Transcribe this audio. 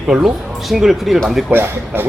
별로 single tree를 만들 거야 라고.